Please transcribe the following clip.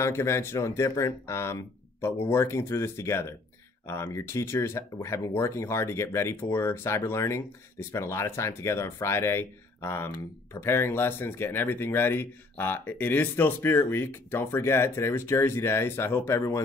Unconventional and different, but we're working through this together. Your teachers have been working hard to get ready for cyberlearning. They spent a lot of time together on Friday, preparing lessons, getting everything ready. It is still Spirit Week. Don't forget, today was Jersey Day, so I hope everyone